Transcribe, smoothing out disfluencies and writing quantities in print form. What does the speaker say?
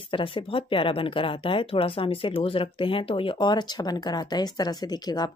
इस तरह से बहुत प्यारा बनकर आता है। थोड़ा सा हम इसे लूज रखते हैं तो ये और अच्छा बनकर आता है। इस तरह से देखिएगा आप।